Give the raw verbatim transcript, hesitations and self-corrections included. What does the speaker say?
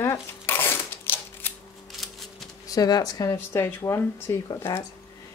That. So that's kind of stage one, so you've got that.